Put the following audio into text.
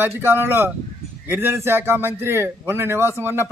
మధ్యకాలంలో గిరిజన శాఖ మంత్రి ఉన్న నివాసం ఉన్న.